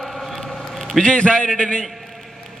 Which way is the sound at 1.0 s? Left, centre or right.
Left.